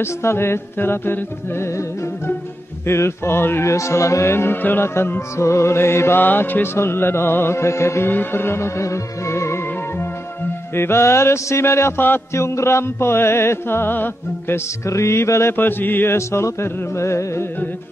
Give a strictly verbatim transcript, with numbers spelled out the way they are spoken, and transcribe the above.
Questa lettera per te. Il foglio è solamente una canzone, i baci son le note che vibrano per te. I versi me li ha fatti un gran poeta che scrive le poesie solo per me.